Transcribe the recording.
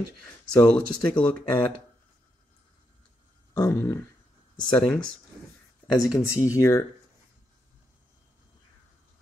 So let's just take a look at settings. As you can see here,